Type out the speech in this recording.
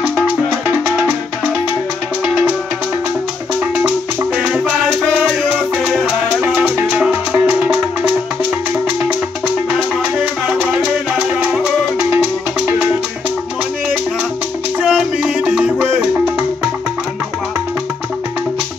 If I tell you say I love you, my money, my body, na your own, baby. Monica, show me the way. Anụkwa.